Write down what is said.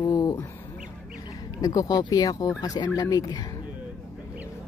Nagko-coffee ako kasi ang lamig.